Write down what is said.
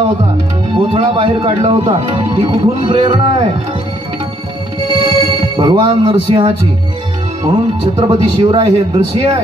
होता, कोथळा बाहेर काढला होता. ही कुठून प्रेरणा आहे? भगवान नरसिंहाची. म्हणून छत्रपती शिवराय हे नरसिंह आहे.